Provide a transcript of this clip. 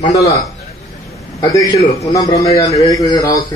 మండల అధ్యక్షులు ఉన్నం బ్రహ్మయ్య గారిని వేదిక మీద రావాల్సింది.